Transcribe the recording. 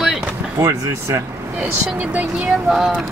Пользуйся. Я еще не доела.